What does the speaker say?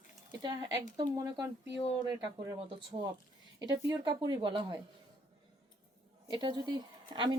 এটা একদম মনে করেন পিওরের কাপড়ের মতো ছোঁয়াব, এটা পিওর কাপড়ই বলা হয়। এটা যদি আমি।